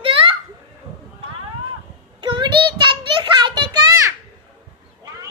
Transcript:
कोंबडी चटणी खाते का?